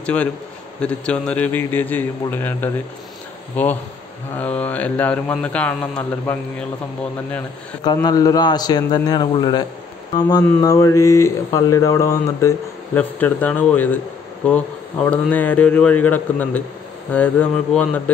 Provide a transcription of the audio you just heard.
വരും, തിരിച്ച് വന്നൊരു വീഡിയോ ചെയ്യും പുള്ളിനായിട്ടത്. അപ്പോൾ എല്ലാവരും വന്ന് കാണണം, നല്ലൊരു ഭംഗിയുള്ള സംഭവം തന്നെയാണ്. ഒക്കെ നല്ലൊരു ആശയം തന്നെയാണ് പുള്ളിയുടെ. ആ വന്ന വഴി പള്ളിയുടെ അവിടെ വന്നിട്ട് ലെഫ്റ്റ് എടുത്താണ് പോയത്. അപ്പോൾ അവിടെ നിന്ന് നേരെ ഒരു വഴി കിടക്കുന്നുണ്ട്. അതായത് നമ്മളിപ്പോൾ വന്നിട്ട്.